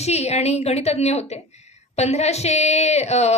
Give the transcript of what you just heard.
आणि गणितज्ञ होते. 1500.